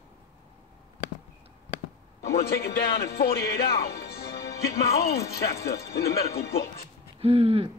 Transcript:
I'm gonna take him down in 48 hours. Get my own chapter in the medical book.